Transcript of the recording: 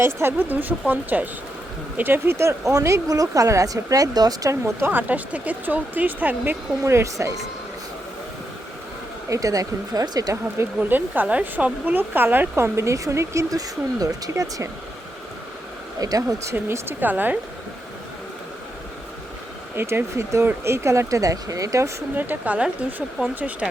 Price থাকবে 250। এটার ভিতর অনেকগুলো কালার আছে, প্রায় 10টার মতো। 28 থেকে 34 থাকবে কোমরের সাইজ। এটা দেখেন ভিউয়ার্স, এটা হবে গোল্ডেন কালার। সবগুলো কালার কম্বিনেশনই কিন্তু সুন্দর, ঠিক আছে? এটা হচ্ছে মিষ্টি কালার। এটার ভিতর এই কালারটা দেখেন, এটাও সুন্দর একটা কালার, 250 টাকা।